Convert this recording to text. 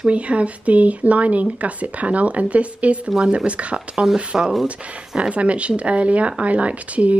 We have the lining gusset panel, and this is the one that was cut on the fold. As I mentioned earlier, I like to